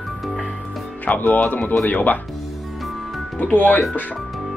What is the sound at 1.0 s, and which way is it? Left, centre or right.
Speech, left.